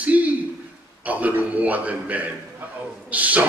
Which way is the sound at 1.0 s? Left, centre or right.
Right.